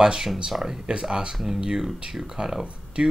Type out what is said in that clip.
Question, sorry, is asking you to kind of do.